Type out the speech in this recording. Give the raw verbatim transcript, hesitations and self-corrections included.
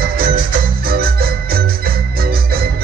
(no speech)